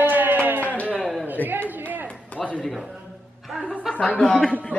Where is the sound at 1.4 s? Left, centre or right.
Right.